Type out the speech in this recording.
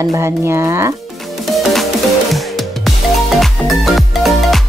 Bahannya.